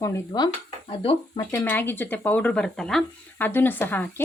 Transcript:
ಕೊಂಡಿದ್ವು ಅದು, ಮತ್ತು ಮ್ಯಾಗಿ ಜೊತೆ ಪೌಡ್ರ್ ಬರುತ್ತಲ್ಲ, ಅದನ್ನು ಸಹ ಹಾಕಿ.